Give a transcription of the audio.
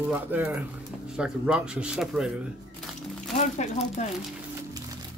Right there, it's like the rocks are separated. I'll just take the whole thing.